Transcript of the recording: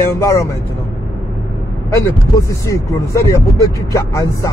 Environment no ɛna position kuro no sɛdeɛ wobɛtwitwa ansa.